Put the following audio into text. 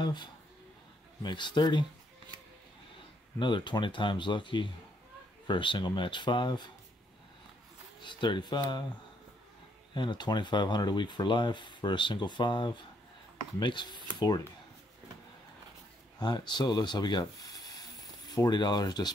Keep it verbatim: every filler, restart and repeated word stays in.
Makes thirty. Another twenty times lucky for a single match five. It's thirty-five. And a twenty-five hundred a week for life for a single five. Makes forty. All right, so it looks like we got forty dollars to